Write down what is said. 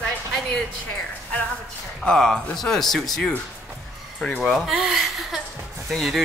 I need a chair. I don't have a chair yet. Oh, this one suits you pretty well. I think you do.